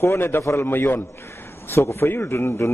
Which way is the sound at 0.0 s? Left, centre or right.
Left.